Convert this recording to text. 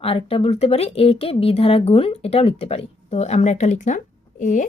আরেকটা বলতে পারি এ কে বি দ্বারা গুণ, এটাও লিখতে পারি। তো আমরা একটা লিখলাম এ।